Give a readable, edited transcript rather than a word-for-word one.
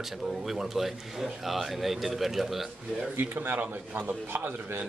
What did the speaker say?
Tempo we want to play, and they did a better job of that. You'd come out on the positive end.